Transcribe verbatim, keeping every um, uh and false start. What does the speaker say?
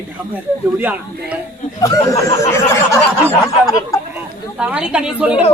எப்படியா? தாலி கதையை சொல்லிட்டு.